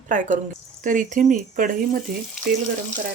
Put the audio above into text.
Fry करून घेऊ. तर इथे मी कढईमध्ये तेल गरम करायला.